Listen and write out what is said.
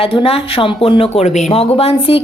আরাধনা সম্পন্ন করবেন। ভগবান শ্রী